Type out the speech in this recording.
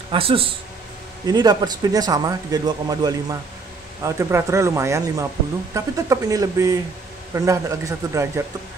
Asus ini dapat speednya sama 32,25. Temperaturnya lumayan 50, tapi tetap ini lebih rendah lagi 1 derajat.